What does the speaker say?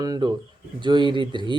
জৈর্ধৃ।